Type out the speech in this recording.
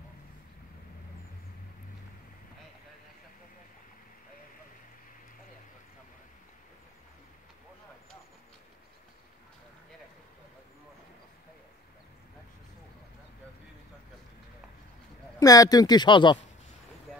Mehetünk is haza.